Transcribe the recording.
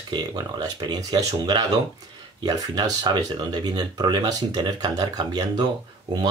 Que, bueno, la experiencia es un grado y al final sabes de dónde viene el problema sin tener que andar cambiando un